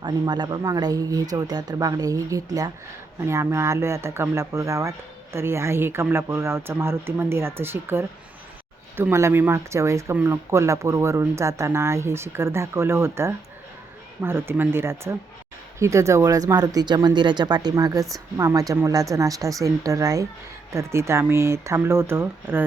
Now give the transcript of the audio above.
आणि मला पण बांगड्याही घ्यायच्या होत्या, तर बांगड्याही घेतल्या. आणि आम्ही आलो आहे आता कमलापूर गावात. तरी आहे कमलापूर गावचं मारुती मंदिराचं शिखर. तुम्हाला मी मागच्या वेळेस कोल्हापूरवरून जाताना हे शिखर दाखवलं होतं मारुती मंदिराचं. इथं जवळच मारुतीच्या मंदिराच्या पाठीमागच मामाच्या मुलाचं नाश्ता सेंटर आहे, तर तिथं आम्ही थांबलो होतो.